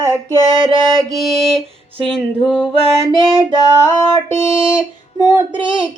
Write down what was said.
ಕೆರಗಿ ಸಿಂಧುವನೆ ದಾಟಿ ಮುದ್ರಿಕೆ.